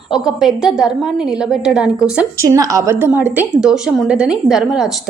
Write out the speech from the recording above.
ఒక పెద్ద ధర్మాన్ని నిలబెట్టడాని కోసం చిన్న అబద్ధం ఆడితే దోషం ఉండదని ధర్మరాజు.